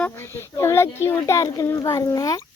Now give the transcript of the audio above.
எவ்வளோ க்யூட்டாக இருக்குன்னு பாருங்க.